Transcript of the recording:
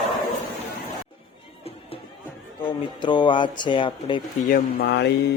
તો મિત્રો, આ છે આપણે પીએમ માળી.